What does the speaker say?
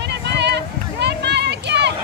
Maya! Good, Maya, again!